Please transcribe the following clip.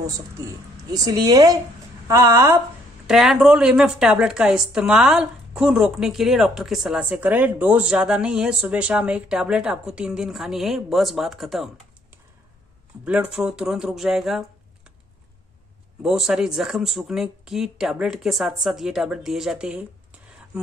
हो सकती है। इसलिए आप ट्रैंड्रोल MF tablet का इस्तेमाल खून रोकने के लिए डॉक्टर की सलाह से करें। डोज ज्यादा नहीं है, सुबह शाम एक टैबलेट आपको 3 दिन खानी है, बस बात खत्म। ब्लड फ्लो तुरंत रुक जाएगा। बहुत सारी जख्म सूखने की टैबलेट के साथ साथ ये टैबलेट दिए जाते हैं।